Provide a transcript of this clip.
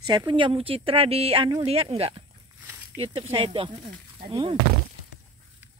Saya pun jamu Citra di anu, lihat nggak? YouTube saya itu.